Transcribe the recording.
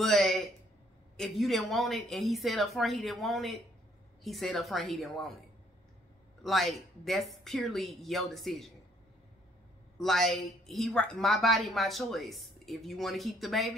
But if you didn't want it and he said up front he didn't want it, he said up front he didn't want it. Like, that's purely your decision. Like, my body, my choice. If you want to keep the baby,